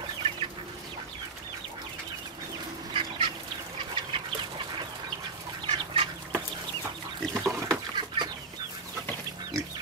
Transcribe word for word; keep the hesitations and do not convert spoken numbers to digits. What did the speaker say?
(no speech)